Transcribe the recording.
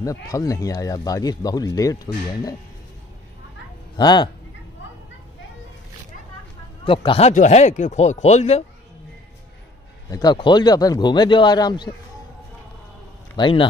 में फल नहीं आया, बारिश बहुत लेट हुई है ना। हाँ, तो कहा तो है कि खोल दो, खोल दो, अपन घूमे दो आराम से भाई। ना।